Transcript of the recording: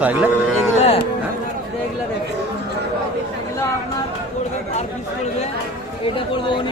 এগুলা? এগুলা দেখেন, এগুলা আপনার পড়বে পার পিস পড়বে, এটা পড়বে।